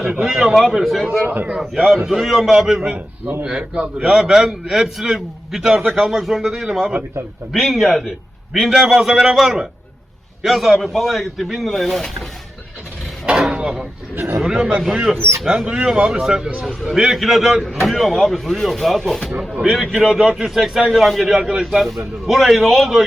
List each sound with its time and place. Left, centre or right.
0.2 s speech: centre
1.0 s a man's voice: centre
3.4 s a man's voice: centre
13.5 s a man's voice: centre
15.1 s speech: right
15.4 s a man's voice: centre